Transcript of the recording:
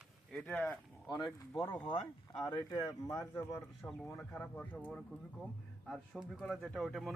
এটা অনেক বড় হয়, আর এটা মার যাবার সম্ভাবনা, খারাপ হওয়ার সম্ভাবনা খুবই কম। আর সবজি কলা যেটা, ওইটা মনে